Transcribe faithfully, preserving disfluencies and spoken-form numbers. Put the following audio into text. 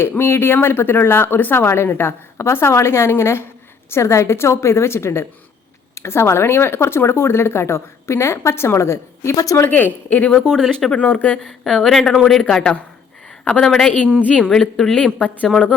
Medium വലിപ്പത്തിലുള്ള ഒരു സവാളയാണ് കേട്ടോ. അപ്പോൾ ആ സവാള ഞാനിങ്ങനെ ചെറുതായിട്ട് ചോപ്പ് ചെയ്ത് വെച്ചിട്ടുണ്ട്. സവാള വേണമെങ്കിൽ കുറച്ചും കൂടെ കൂടുതൽ എടുക്കാം കേട്ടോ. പിന്നെ പച്ചമുളക്, ഈ പച്ചമുളകേ എരിവ് കൂടുതൽ ഇഷ്ടപ്പെടുന്നവർക്ക് ഒരു രണ്ടെണ്ണം കൂടി എടുക്കാം കേട്ടോ. അപ്പോൾ നമ്മുടെ ഇഞ്ചിയും വെളുത്തുള്ളിയും പച്ചമുളകും.